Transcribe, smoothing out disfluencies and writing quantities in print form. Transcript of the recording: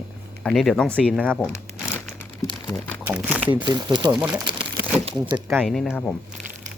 อันนี้เดี๋ยวต้องซีลนะครับผม เนี่ยของที่ซีลสวยๆหมดเลยเศษกุ้งเศษไก่นี่นะครับผม